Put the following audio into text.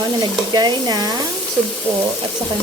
Na nagbigay ng sugpo at saka.